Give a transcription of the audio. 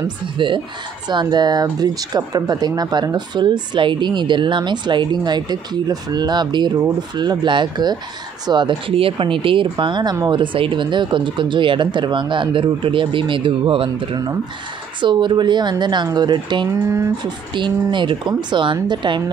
அது. ஸோ அந்த பிரிட்ஜ்க்கு அப்புறம் பார்த்திங்கன்னா பாருங்கள், ஃபுல் ஸ்லைடிங், இது எல்லாமே ஸ்லைடிங் ஆகிட்டு கீழே ஃபுல்லாக அப்படியே ரோடு ஃபுல்லாக பிளாக்கு. ஸோ அதை கிளியர் பண்ணிகிட்டே இருப்பாங்க. நம்ம ஒரு சைடு வந்து கொஞ்சம் கொஞ்சம் இடம் தருவாங்க, அந்த ரூட் வழியாக அப்படியே மெதுவாக வந்துடணும். ஸோ ஒரு வழியாக வந்து நாங்கள் ஒரு 10:15 இருக்கும். ஸோ அந்த டைமில்.